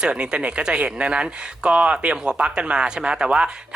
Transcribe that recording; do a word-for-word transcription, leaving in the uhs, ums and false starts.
Search ในอินเทอร์เน็ตก็จะเห็นดังนั้น ก็เตรียมหัวปลั๊กกันมาใช่ไหมแต่ว่า